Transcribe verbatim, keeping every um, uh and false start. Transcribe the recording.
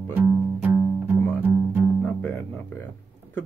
But come on. Not bad, not bad. Could